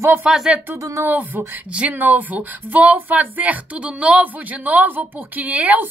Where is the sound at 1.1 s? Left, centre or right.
Right.